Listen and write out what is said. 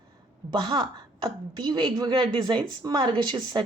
पहा, अगदी वेगवेगळ्या डिझाईन्स मार्गशीर्षसाठी.